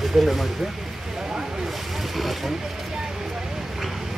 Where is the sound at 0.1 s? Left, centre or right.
Centre.